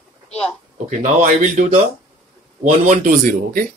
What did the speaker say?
Yeah. Okay, now I will do the 1120. Okay.